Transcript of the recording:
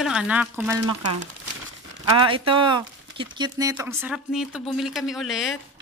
Lang anak, kumalma ka. Ah, ito. Cute-cute nito. Ang sarap nito. Bumili kami ulit.